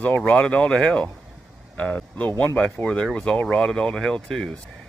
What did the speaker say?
It's all rotted all to hell. Little 1x4 there was all rotted all to hell too.